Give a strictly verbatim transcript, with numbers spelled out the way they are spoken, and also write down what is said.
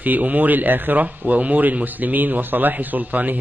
في أمور الآخرة وأمور المسلمين وصلاح سلطانهم.